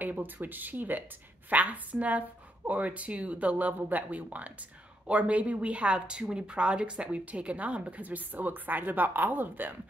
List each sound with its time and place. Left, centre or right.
0.0 s speech: right